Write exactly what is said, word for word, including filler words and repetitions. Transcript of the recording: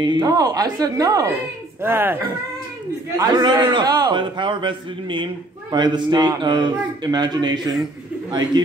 No, I said no. Ah. No, no, no, I said no, no. By the power vested in me, by the state of imagination, I give.